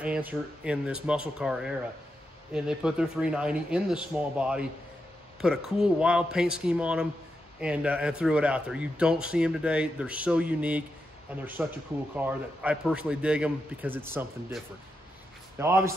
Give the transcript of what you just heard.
Answer in this muscle car era. And they put their 390 in this small body, put a cool wild paint scheme on them, and threw it out there. You don't see them today. They're so unique, and they're such a cool car that I personally dig them because it's something different. Now, obviously,